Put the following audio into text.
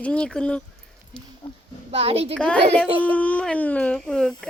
വിരിഞ്ഞിരിക്കുന്നു. പൂക്കാലം വന്നു.